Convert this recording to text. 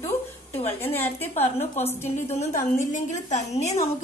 To 12. ഞാൻ നേരത്തെ പറഞ്ഞു, ക്വസ്റ്റ്യനിൽ ഇതൊന്നും തന്നില്ലെങ്കിൽ തന്നെ നമുക്ക്.